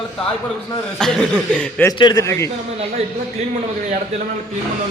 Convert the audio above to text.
தாய்ப்பால் குடிச்சா ரெஸ்ட் எடுத்துட்டு இருக்கு. நம்ம நல்லா இப்போ க்ளீன் பண்ண பார்த்துக்கோங்க. இடத்த எல்லாமே நல்லா க்ளீன் பண்ண.